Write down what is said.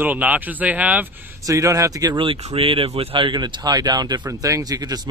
Little notches they have, so you don't have to get really creative with how you're going to tie down different things. You could just